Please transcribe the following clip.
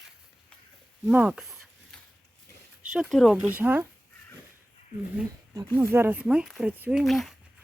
Макс, що ти робиш, га? Угу. Так, ну зараз ми працюємо.